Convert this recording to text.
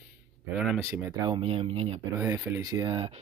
Perdóname si me trago mi ñaña, pero es de felicidad.